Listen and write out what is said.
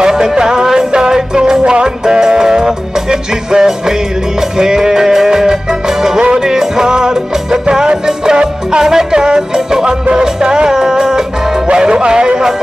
Oftentimes I do wonder if Jesus really cares. The road is hard, the task is tough, and I can't seem to understand. Why do I have